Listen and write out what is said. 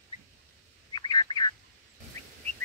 (no speech)